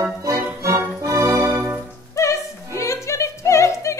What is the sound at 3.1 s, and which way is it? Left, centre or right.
Music, left.